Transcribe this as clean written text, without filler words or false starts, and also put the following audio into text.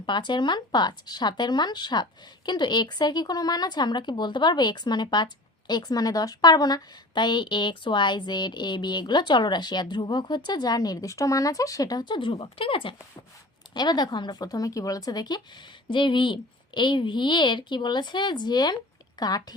পাঁচের মান 5, সাতের মান 7। কিন্তু এক্সের কি কোনো মান আছে? আমরা কি বলতে পারবো এক্স মানে 5, এক্স মানে 10? পারবো না। তাই এই x, Y, Z, A, B এগুলো চলরাশি, আর ধ্রুবক হচ্ছে যার নির্দিষ্ট মান আছে সেটা হচ্ছে ধ্রুবক, ঠিক আছে? এবার দেখো আমরা প্রথমে কি বলেছে দেখি, যে ভি, এই ভি এর কি বলেছে যে কাঠি।